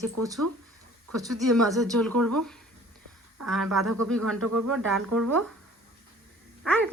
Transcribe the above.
কচু কচু দিয়ে মাছের ঝোল করব, আর বাঁধাকপি ঘন্ট করব, ডাল করব, আর।